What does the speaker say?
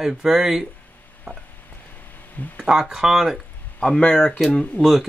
A very iconic American look.